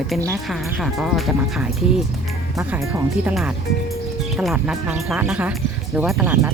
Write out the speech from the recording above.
เป็นแม่ค้าค่ะ ก็จะมาขายของที่ตลาดนัดบางพระนะคะ หรือว่าตลาดนัด